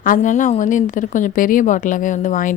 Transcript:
அதனால அவங்க வந்து இந்த தடவை கொஞ்சம் பெரிய பாட்டிலாகவே வந்து வாங்கிட்டு.